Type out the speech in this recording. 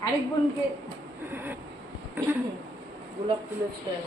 আরেক বোনকে গোলাপ ফুলের।